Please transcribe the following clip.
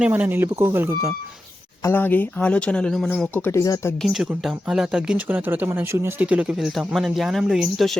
మనం నిలుపుకోగలుగుతాం. అలాగే ఆలోచనలను మనం ఒక్కొక్కటిగా తగ్గించుకుంటాం. అలా తగ్గించుకున్న తర్వాత మనం శూన్యస్థితిలోకి వెళ్తాం. మనం ధ్యానంలో ఎంతో.